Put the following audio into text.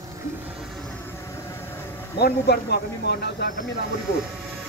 Mohon bubar semua, kami mohon, tidak usah, kami nak mau ribut.